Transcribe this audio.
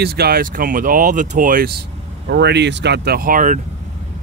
These guys come with all the toys already. It's got the hard